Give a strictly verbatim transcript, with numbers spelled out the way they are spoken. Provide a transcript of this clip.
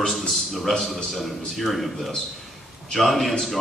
First, this, the rest of the Senate was hearing of this. John Nance.